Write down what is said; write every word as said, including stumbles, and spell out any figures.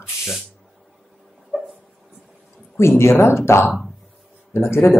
Quindi in realtà nella teoria.